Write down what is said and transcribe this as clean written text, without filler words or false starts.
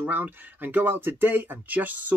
Around and go out today and just